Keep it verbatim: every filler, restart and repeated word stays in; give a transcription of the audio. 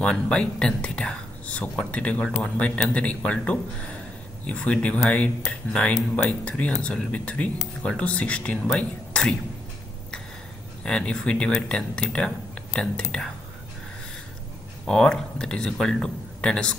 one by tan theta. So cot theta equal to one by tan theta equal to, if we divide nine by three, answer will be three, equal to sixteen by three. And if we divide tan theta, tan theta, or that is equal to tan.